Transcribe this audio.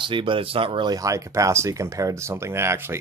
But it's not really high capacity compared to something that actually